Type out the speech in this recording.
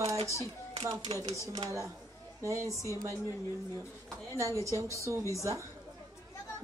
Lwaki bampulira tekimala, naye nsiima nnyo nnyo nnyo, naye nange kyenkusuubiza.